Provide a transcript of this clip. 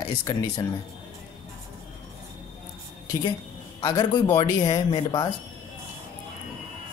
इस कंडीशन में, ठीक है। अगर कोई बॉडी है मेरे पास।